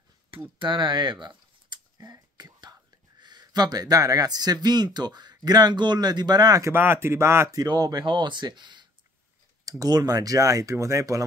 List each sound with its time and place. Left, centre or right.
0.7 s speech: right
2.0 s speech: right
6.7 s speech: right
7.5 s speech: right
9.7 s speech: right